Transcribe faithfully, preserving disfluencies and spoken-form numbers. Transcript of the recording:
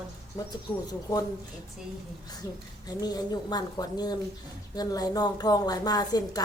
หมดสุกูสู่คน เอฟ ซี ให้มีอายุมั่นขวัญยืน เงินไหลนองทองไหลมาเส้นกัน.